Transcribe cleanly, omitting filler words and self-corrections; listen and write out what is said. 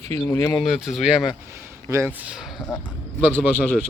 Filmu nie monetyzujemy, więc bardzo ważna rzecz.